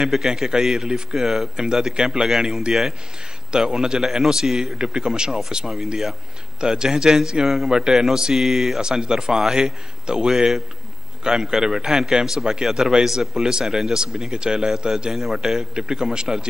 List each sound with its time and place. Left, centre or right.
0.0 s a man's voice: centre
7.7 s a man's voice: centre